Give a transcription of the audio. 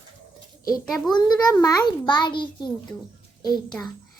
এটা বন্ধুরা মায়ের বাড়ি কিন্তু এইটা।